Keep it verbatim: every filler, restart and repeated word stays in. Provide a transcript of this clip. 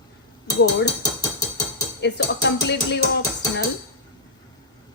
ગોળ. It's completely optional.